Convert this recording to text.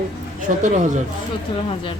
17,000। 17,000।